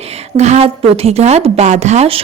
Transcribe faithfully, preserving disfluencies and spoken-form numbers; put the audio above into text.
ঘাত প্রতিঘাত, বাধা।